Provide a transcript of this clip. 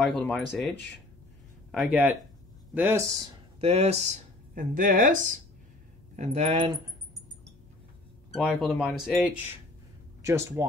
Equal to minus h. I get this, this, and this, and then y equal to minus h, just 1.